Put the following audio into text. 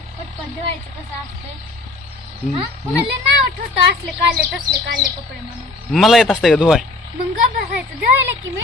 पटपट धुवायचं कसं असतंय? हा? पुन्हा लय नाव ठेवतं असले काले तसले काले कपडे म्हणून. मला येत असतंय का धुवाय? मग गप बसायचं, धुवायला की मी.